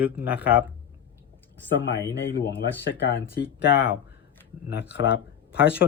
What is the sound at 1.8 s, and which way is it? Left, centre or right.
Speech, left.